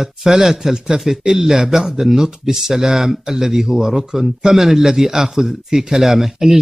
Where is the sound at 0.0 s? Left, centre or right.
Centre.